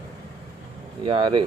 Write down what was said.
Ya, re.